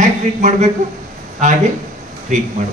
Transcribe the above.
ಹೇಗೆ ಟ್ರೀಟ್ ಮಾಡಬೇಕು ಹಾಗೆ ಟ್ರೀಟ್ ಮಾಡಬೇಕು.